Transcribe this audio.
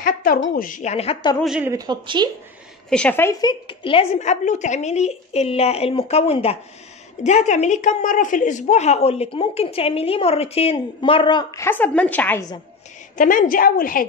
حتى الروج، يعني حتى الروج اللي بتحطيه في شفايفك لازم قبله تعملي المكون ده. ده هتعمليه كم مرة في الأسبوع؟ هقولك ممكن تعمليه مرتين، مرة، حسب ما انت عايزه. تمام، دي أول حاجة.